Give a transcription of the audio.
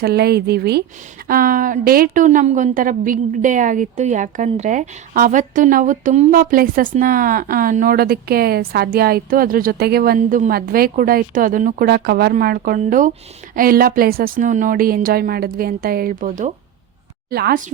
ಅಲ್ಲೇ ಇದ್ದೀವಿ. Day 2 ನಮಗೊಂಥರ big day ಆಗಿತ್ತು. ಯಾಕಂದರೆ ಅವತ್ತು ನಾವು ತುಂಬ ಪ್ಲೇಸಸ್ನ ನೋಡೋದಕ್ಕೆ ಸಾಧ್ಯ ಆಯಿತು. ಅದ್ರ ಜೊತೆಗೆ ಒಂದು ಮದುವೆ ಕೂಡ ಇತ್ತು. ಅದನ್ನು ಕೂಡ ಕವರ್ ಮಾಡಿಕೊಂಡು ಎಲ್ಲ ಪ್ಲೇಸಸ್ನು ನೋಡಿ ಎಂಜಾಯ್ ಮಾಡಿದ್ವಿ ಅಂತ ಹೇಳ್ಬೋದು. ಲಾಸ್ಟ್.